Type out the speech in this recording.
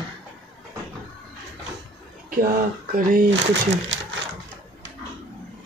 क्या करें कुछ।